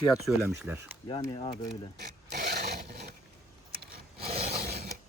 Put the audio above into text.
Fiyat söylemişler. Yani abi öyle.